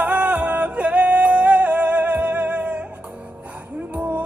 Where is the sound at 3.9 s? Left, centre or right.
Right.